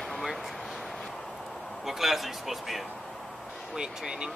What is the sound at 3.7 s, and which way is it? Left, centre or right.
Speech, centre.